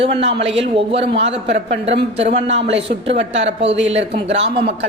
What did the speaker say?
திருவண்ணாமலையில் ஒவ்வொரு மாத பிறப்பன்றும் திருவண்ணாமலை சுற்று வட்டார பகுதியில் இருக்கும் கிராம மக்கள்.